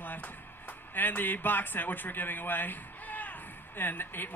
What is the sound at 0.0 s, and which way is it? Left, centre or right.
Speech, left.